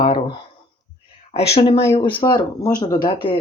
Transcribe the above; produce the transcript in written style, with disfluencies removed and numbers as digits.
А якщо немає узвару, можна додати.